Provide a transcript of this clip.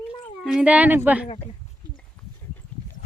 ನಿಧಾನಕ್ಕೆ ಬಾ.